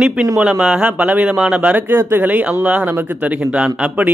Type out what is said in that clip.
மன்னிப்பின் மூலமாக பலவிதமான பரக்கத்துகளை அல்லாஹ் நமக்கு தருகின்றான். அப்படி